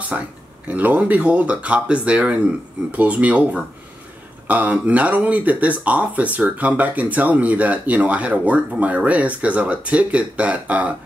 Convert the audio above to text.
Sign. And lo and behold, the cop is there and pulls me over. Not only did this officer come back and tell me that, you know, I had a warrant for my arrest because of a ticket that